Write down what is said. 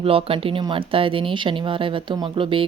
Vlog continue ಮಾಡ್ತಾ ಇದ್ದೀನಿ. ಶನಿವಾರ ಇವತ್ತು ಮಗಳು ಬೇಗ.